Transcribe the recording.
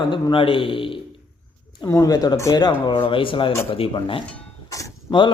வந்து முன்னாடி 3 பேர்த்தோட பேர், அவங்களோட வயசெல்லாம் இதில் பதிவு பண்ணேன். முதல்ல.